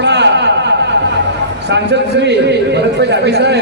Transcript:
સાંસદ શ્રી ભરતભાઈ ડાભી સાહેબ.